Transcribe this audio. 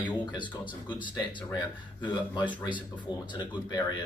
York has got some good stats around her most recent performance and a good barrier.